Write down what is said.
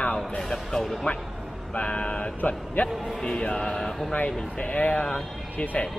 Nào để đập cầu được mạnh và chuẩn nhất thì hôm nay mình sẽ chia sẻ.